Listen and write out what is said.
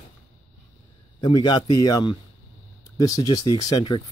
Then we got the, this is just the eccentric